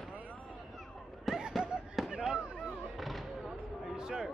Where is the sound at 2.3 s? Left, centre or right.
Right.